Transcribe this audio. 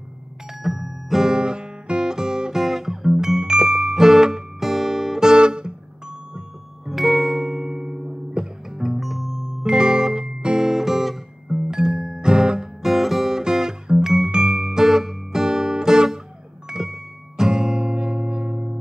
(no speech)